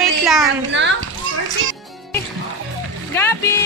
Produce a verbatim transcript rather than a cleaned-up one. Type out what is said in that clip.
Wait lang. Gabi!